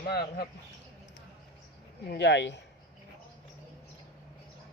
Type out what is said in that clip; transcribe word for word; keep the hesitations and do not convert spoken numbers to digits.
มากนะครับ มันใหญ่